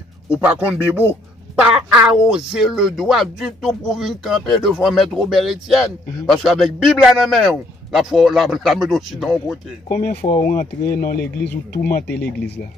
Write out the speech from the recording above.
Ou pa konn Bib ou, pa awoze le dwa ditou pou vin kanpe devan Mèt Robert Etienne. Paske avèk Bib la nan men w, l ap fè w, l ap mete w chita yon kote. Konbyen fwa ou rantre nan yon legliz ou toumante legliz la?